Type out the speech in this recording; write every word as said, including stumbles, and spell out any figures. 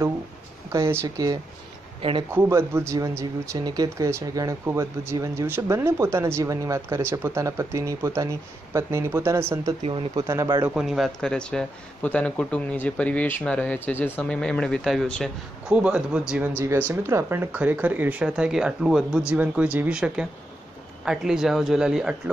કહે છે કે એણે ખૂબ અદ્ભુત જીવન જીવ્યું છે. નિકેત કહે છે કે એણે ખૂબ અદ્ભુત જીવન જીવ્યું છે. બંને પોતાના જીવનની વાત કરે છે, પોતાના પતિની, પોતાની પત્નીની, પોતાના સંતતિઓની, પોતાના બાળકોની વાત કરે છે, પોતાના કુટુંબની, જે પરિવેશમાં રહે છે, જે સમયમાં એમણે વિતાવ્યો છે. ખૂબ અદ્ભુત જીવન જીવ્યા છે. મિત્રો, આપણને ખરેખર ઈર્ષ્યા થાય કે આટલું અદ્ભુત જીવન કોઈ જીવી શકે? આટલી જાહો જલાલી, આટલો.